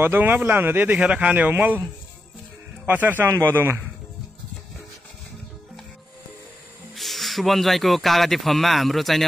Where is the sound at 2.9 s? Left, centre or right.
Right.